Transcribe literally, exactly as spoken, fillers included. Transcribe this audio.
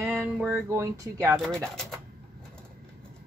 And we're going to gather it up.